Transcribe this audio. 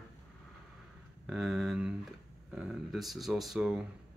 And this is also